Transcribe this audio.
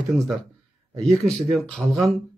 Айтыңыздар. Екіншіден, қалған.